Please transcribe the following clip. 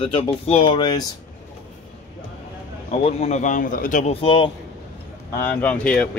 The double floor is. I wouldn't want a van without a double floor. And round here we